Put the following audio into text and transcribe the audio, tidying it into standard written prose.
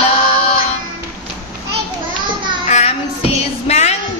M says mango.